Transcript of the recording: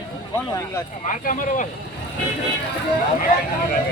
કોનું? માર્કા મારવા.